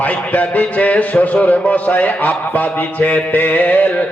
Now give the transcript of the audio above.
বাইকটা দিছে শ্বশুর মশাই, আব্বা দিছে তেল।